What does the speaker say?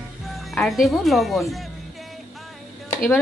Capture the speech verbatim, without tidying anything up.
আর দেব লবণ। এবার।